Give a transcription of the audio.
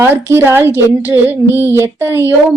பார்க்கிறாள் என்று நீ எத்தனையோ.